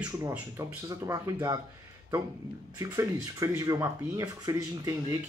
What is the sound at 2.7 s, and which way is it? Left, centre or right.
Speech, centre.